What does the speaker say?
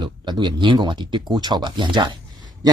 လို့သူ့ရဲ့မြင်းခုံကဒီ196ကပြန်ကျတယ်။